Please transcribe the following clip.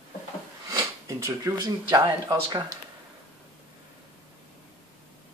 Introducing Giant Oscar.